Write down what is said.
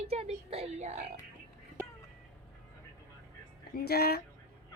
잘했어요. 앉아.